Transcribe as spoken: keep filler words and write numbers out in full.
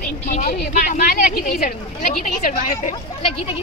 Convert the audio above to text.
మా ఆయన ఇలా గీత గీసాడు, ఇలా గీత గీసాడు మా ఆయన ఇలా గీత.